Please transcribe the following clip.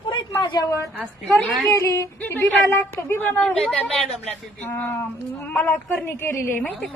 पुरेत माझ्यावर करणी केली की बिबा लागतो बिबा. मला करणी केलेली आहे, माहिती का?